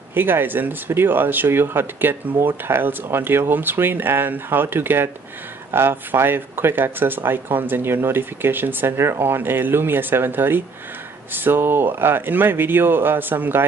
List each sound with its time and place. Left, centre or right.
0.1 s speech: right